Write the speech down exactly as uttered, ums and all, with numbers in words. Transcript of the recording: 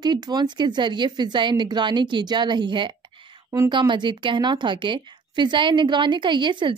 की ड्रोन्स के जरिए फ़िज़ाई निगरानी की जा रही है। उनका मजीद कहना था कि फ़िज़ाई निगरानी का ये सिलसिला।